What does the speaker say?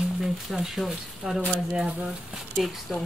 Legs are short, otherwise they have a big stone.